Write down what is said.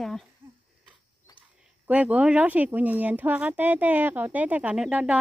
Kuv zaub si kuv nyiam nyiam nthua qab teb tej qaum teb tej kom nws do do.